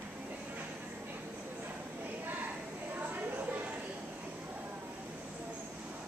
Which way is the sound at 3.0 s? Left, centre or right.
Right.